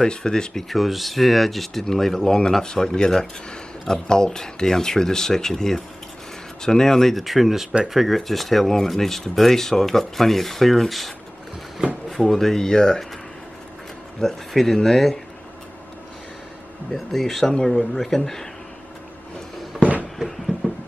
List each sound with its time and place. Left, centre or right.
0.0 s speech: centre
0.7 s speech: centre
14.2 s speech: centre
16.9 s speech: centre
19.8 s a sound: right
20.2 s a sound: centre